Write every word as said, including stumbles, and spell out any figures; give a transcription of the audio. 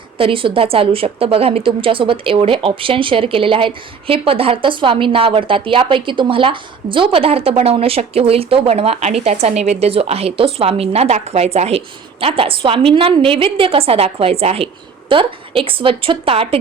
तरीसुद्धा चालू शकतं. बघा, मी तुमच्यासोबत एवढे ऑप्शन शेअर केलेले आहेत. हे पदार्थ स्वामींना आवडतात. यापैकी तुम्हाला जो पदार्थ बनवणं शक्य होईल तो बनवा आणि त्याचा नैवेद्य जो आहे तो स्वामींना दाखवायचा आहे. आता स्वामींना नैवेद्य कसा दाखवायचा आहे, तर एक स्वच्छ ताट.